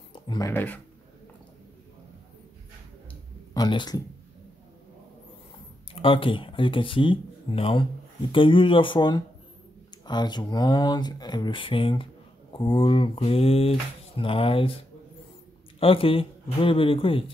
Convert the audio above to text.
in my life, honestly. Okay, as you can see, now you can use your phone as you want, everything cool, great, nice. Okay, very, very great.